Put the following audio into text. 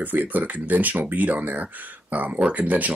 If we had put a conventional bead on there, or a conventional